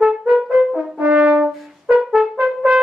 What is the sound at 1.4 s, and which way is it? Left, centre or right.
Brass instrument, right.